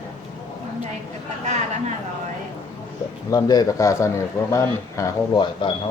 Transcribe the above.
ลำไยตะกร้าละ500 ลำไยตะกร้าซะนี่ประมาณ500-600บ้านเฮา